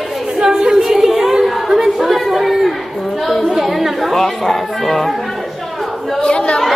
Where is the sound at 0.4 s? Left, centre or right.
Centre.